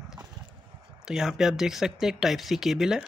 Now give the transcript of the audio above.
तो यहाँ पे आप देख सकते हैं एक टाइप सी केबल है।